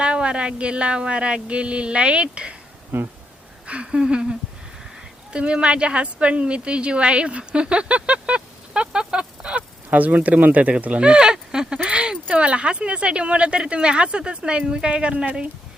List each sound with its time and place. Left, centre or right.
0.0 s speech: right
2.9 s speech: right
3.7 s a woman's voice: right
9.9 s speech: right